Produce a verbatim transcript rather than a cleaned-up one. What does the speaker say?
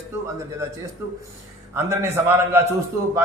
అందరి చేత చేస్తూ, అందరినీ సమానంగా చూస్తూ.